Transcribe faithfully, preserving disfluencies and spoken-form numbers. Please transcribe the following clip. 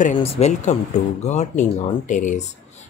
Friends, welcome to gardening on terrace.